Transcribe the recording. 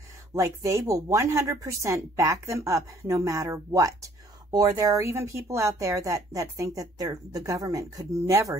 Like they will 100% back them up no matter what. Or there are even people out there that think that the government could never